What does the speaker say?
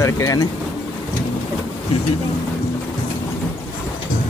Kene.